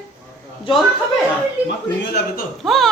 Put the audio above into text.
জল খাবে? মা, তুমিও যাবে তো? হ্যাঁ।